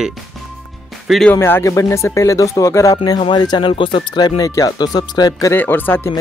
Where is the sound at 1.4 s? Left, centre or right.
Left.